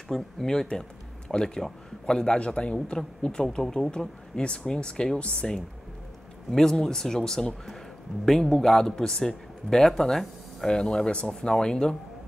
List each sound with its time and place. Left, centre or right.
0.1 s a man's voice: centre
3.3 s speech: centre
3.9 s a man's voice: left